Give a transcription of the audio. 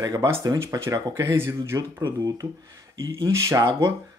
Pega bastante para tirar qualquer resíduo de outro produto e enxágua.